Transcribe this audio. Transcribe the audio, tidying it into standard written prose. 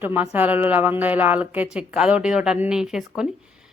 మసాలాలు, లవంగాయలు, ఆలకాయ చెక్క అదొకటి ఇదొకటి అన్నీ వేసేసుకొని.